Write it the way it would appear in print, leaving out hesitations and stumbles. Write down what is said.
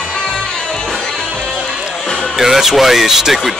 You know, that's why you stick with